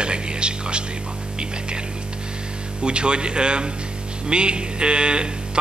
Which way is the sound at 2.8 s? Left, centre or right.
Right.